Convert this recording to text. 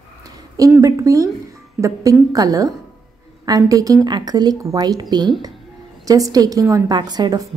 In between the pink color, I am taking acrylic white paint, just taking on backside of